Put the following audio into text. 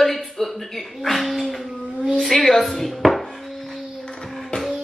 Seriously.